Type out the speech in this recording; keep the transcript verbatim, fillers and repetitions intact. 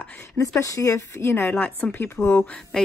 And especially if, you know, like some people may